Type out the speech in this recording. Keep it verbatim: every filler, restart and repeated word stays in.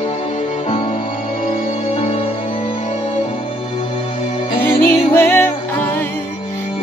Anywhere I